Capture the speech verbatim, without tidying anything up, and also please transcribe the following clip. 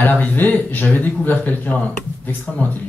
À l'arrivée, j'avais découvert quelqu'un d'extrêmement intelligent.